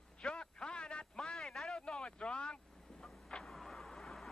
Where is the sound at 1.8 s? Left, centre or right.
Left.